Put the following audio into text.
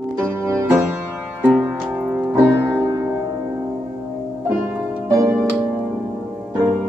(no speech)